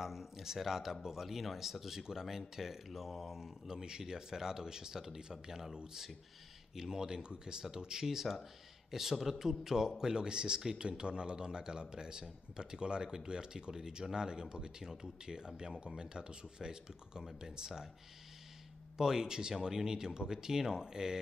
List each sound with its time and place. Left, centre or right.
0.0 s speech: centre
6.7 s a man's voice: centre
18.9 s a man's voice: centre